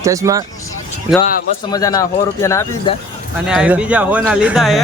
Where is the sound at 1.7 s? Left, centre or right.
Centre.